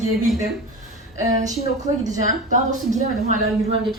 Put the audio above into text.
Giyebildim. Şimdi okula gideceğim. Daha doğrusu giremedim. Hala yürümem gereken.